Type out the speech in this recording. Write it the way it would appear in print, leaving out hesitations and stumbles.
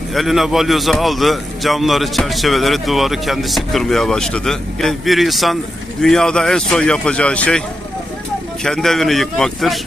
Eline balyozu aldı, camları, çerçeveleri, duvarı kendisi kırmaya başladı. Bir insan dünyada en son yapacağı şey kendi evini yıkmaktır.